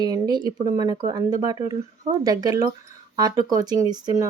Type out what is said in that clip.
ఇప్పుడు మనకు అందుబాటులో దగ్గరలో ఆర్ట్ కోచింగ్ ఇస్తున్న.